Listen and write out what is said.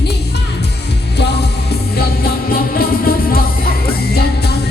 นี่ป้า ดอกดอกดอกดอกดอกดอกดอกดอกดอก